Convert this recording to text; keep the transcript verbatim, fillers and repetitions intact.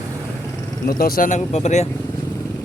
Nutosan ako pabarya.